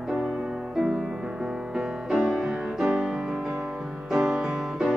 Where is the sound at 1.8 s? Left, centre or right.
Centre.